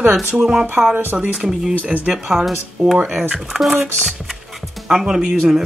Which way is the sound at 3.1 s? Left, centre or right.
Centre.